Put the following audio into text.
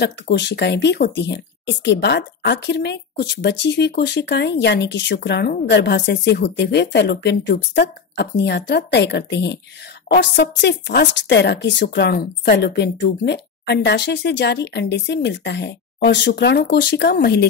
रक्त कोशिकाएं भी होती हैं। इसके बाद आखिर में कुछ बची हुई कोशिकाएं यानी कि शुक्राणु गर्भाशय से होते हुए फैलोपियन ट्यूब्स तक अपनी यात्रा तय करते हैं और सबसे फास्ट तैराकी शुक्राणु फैलोपियन ट्यूब में अंडाशय से जारी अंडे से मिलता है और शुक्राणु कोशिका महिला।